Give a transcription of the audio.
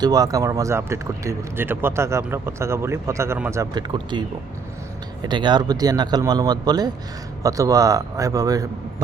হইব, আকামার মাঝে আপডেট করতে হইব, যেটা পতাকা, আমরা পতাকা বলি, পতাকার মাঝে আপডেট করতে হইব। এটাকে আরবি দিয়ে নাকাল মালুমাত বলে, অথবা এভাবে।